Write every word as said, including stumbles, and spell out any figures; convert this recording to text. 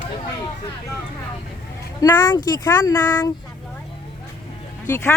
นางกี่ขั้นนาง กี่ขั้น?